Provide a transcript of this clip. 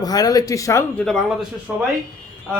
Viral একটি শাল, যেটা বাংলাদেশের সবাই।